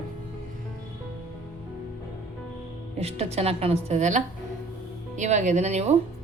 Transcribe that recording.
ಎಷ್ಟು ಚೆನ್ನಾಗಿ ಕಾಣಿಸ್ತಿದೆ ಅಲ್ಲ. ಇವಾಗ ಇದನ್ನು ನೀವು